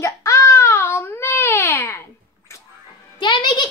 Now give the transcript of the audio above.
Oh, man! Did I make it